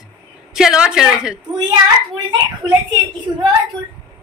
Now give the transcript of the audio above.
ছেড়ে দাও, ছেড়ে দাও, ছেড়ে। তুই আমার চুলটা খুলেছিস, কি শুধু আমার চুল।